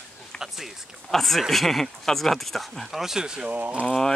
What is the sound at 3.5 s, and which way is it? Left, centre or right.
Speech, right.